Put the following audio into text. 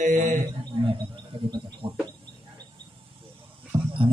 แม่ก็จะมาจากคน